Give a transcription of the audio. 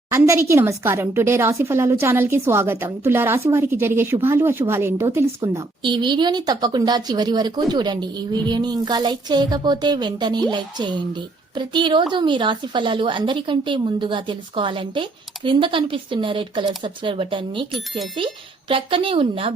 అందరికీ నమస్కారం. టుడే రాశి ఫలాలు ఛానల్ కి స్వాగతం. తులా రాశి వారికి జరిగే శుభాలు అశుభాలు ఏంటో తెలుసుకుందాం. ఈ వీడియోని తప్పకుండా చివరి వరకు చూడండి. ఈ వీడియోని ఇంకా లైక్ చేయకపోతే వెంటనే లైక్ చేయండి. ప్రతిరోజు మీ రాశి ఫలాలు అందరికంటే ముందుగా తెలుసుకోవాలంటే క్రింద కనిపిస్తున్న red colour subscribe button ని క్లిక్ చేసి ప్రక్కనే ఉన్న